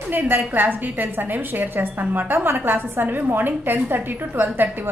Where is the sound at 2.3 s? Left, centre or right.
Right.